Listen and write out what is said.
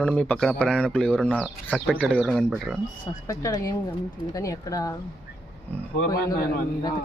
మీ పక్కన ప్రయాణికులు ఎవరన్నా సస్పెక్టెడ్ ఎవరైనా కనపడరా? సస్పెక్టెడ్ ఏం గమనించింది కానీ ఎక్కడ పోయిందో.